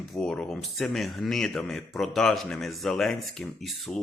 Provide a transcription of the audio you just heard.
ворогом, з цими гнидами продажними Зеленським і слугами.